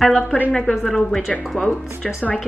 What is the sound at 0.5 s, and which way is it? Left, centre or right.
Speech, centre.